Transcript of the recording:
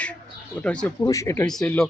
ওটা হচ্ছে পুরুষ, এটা হচ্ছে লোক।